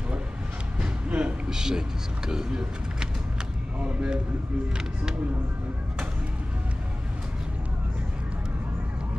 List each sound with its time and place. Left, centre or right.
1.0 s a sound: right
1.5 s speech: centre
3.8 s speech: right